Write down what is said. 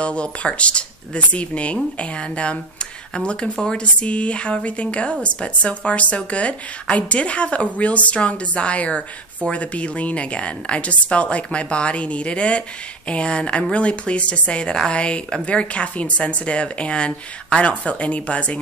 A little parched this evening, and I'm looking forward to see how everything goes, but so far so good. I did have a real strong desire for the BeLean again. I just felt like my body needed it, and I'm really pleased to say that I'm very caffeine sensitive, and I don't feel any buzzing.